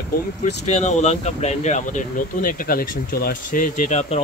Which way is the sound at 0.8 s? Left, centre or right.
Left.